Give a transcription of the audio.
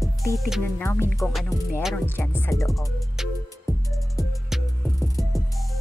Titignan namin kung anong meron dyan sa loob.